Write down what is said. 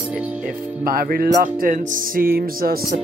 If my reluctance seems a